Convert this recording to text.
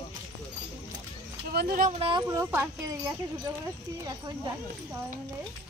তো বন্ধুরা, আমরা পুরো পার্কের এরিয়াতে ঢুকে পড়েছি, এখন যাচ্ছি সবাই মিলে।